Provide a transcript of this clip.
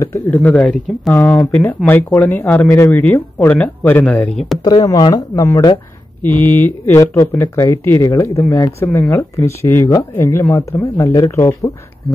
അടുത്ത് ഇടുന്നതായിരിക്കും. പിന്നെ my colony ആർമിയുടെ വീഡിയോയും ഉടനെ വരുന്നതായിരിക്കും. ഇത്രയുമാണ് നമ്മുടെ ഈ എയർ ഡ്രോപ്പിന്റെ ക്രൈറ്റീരിയകൾ. ഇത് മാക്സിമം നിങ്ങൾ ഫിനിഷ് ചെയ്യുക, എങ്കിൽ മാത്രമേ നല്ലൊരു ഡ്രോപ്പ്.